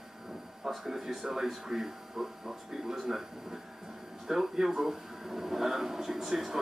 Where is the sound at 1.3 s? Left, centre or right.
Centre.